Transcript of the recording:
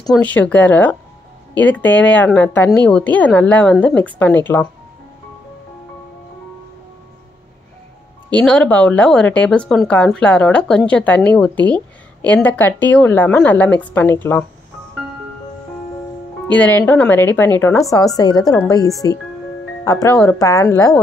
Spoon sugar, இதுக்கு தேவையான தண்ணி ஊற்றி அதை நல்லா வந்து மிக்ஸ் பண்ணிக்கலாம். இன்னொரு பவுலில் ஒரு டேபிள் ஸ்பூன் கார்ன்ஃப்ளவரோட கொஞ்சம் தண்ணி ஊற்றி எந்த கட்டியும் இல்லாமல் நல்லா மிக்ஸ் பண்ணிக்கலாம். இது ரெண்டும் நம்ம ரெடி பண்ணிட்டோம்னா சாஸ் செய்கிறது ரொம்ப ஈஸி. அப்புறம் ஒரு பேனில்